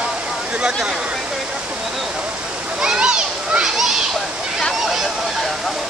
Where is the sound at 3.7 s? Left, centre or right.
Centre.